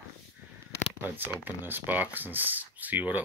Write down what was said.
Let's open this box and see what it